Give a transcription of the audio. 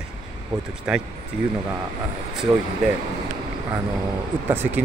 置いときたいっていうのが強いんで、打った責